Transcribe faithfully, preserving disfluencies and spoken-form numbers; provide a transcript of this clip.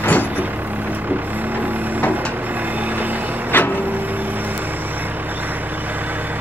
(no speech)